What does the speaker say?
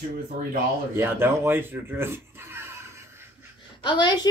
$2 or $3. Yeah, don't waste your trip. Unless you.